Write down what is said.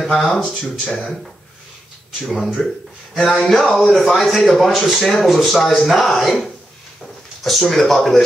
Pounds, 210, 200. And I know that if I take a bunch of samples of size 9, assuming the population